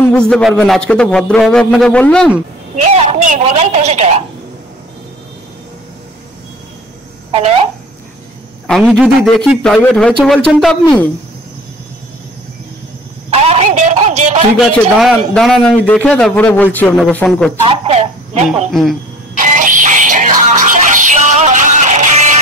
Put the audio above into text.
বুঝতে পারবেন। আজকে তো ভদ্রভাবে আপনাকে বললাম। কে আপনি বলবেন তো সেটা। হ্যালো, আমি যদি দেখি প্রাইভেট হয়েছে বলছেন তো আপনি? আর আপনি দেখুন যে ঠিক আছে, দাঁড়ান দাঁড়ান, আমি দেখে তারপরে বলছি, আপনাকে ফোন করছি। আচ্ছা দেখুন। হুম।